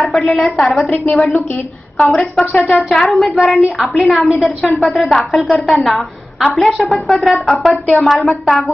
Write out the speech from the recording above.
पडलेल्या सार्वत्रिक निवडणुकीत काँग्रेस पक्षाच्या 4 उमेदवारांनी आपले नामनिर्देशनपत्र दाखल करताना आपल्या शपथपत्रात अपत्य, मालमत्ता,